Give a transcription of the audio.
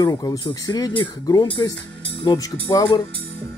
Высоких, средних, громкость, кнопочка Power.